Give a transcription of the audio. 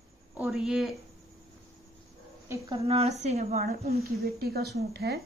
और ये एक करनाल से है बाण, उनकी बेटी का सूट है।